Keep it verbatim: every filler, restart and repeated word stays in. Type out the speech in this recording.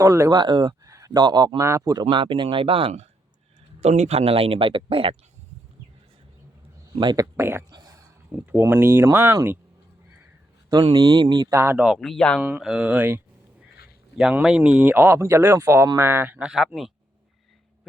ต้นเลยว่าเออ ดอกออกมาผุดออกมาเป็นยังไงบ้าง ต้นนี้พันธุ์อะไรเนี่ยใบแปลกๆ ใบแปลกๆพวงมณีละมั้งนี่ ต้นนี้มีตาดอกหรือยังเอ่ย ยังไม่มีอ๋อเพิ่งจะเริ่มฟอร์มมานะครับนี่